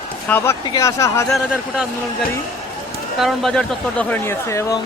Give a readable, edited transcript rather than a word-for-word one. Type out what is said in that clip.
শাহবাগ থেকে আসা হাজার হাজার কোটা আন্দোলনকারী কারণ বাজার চত্বর দখলে নিয়েছে এবং।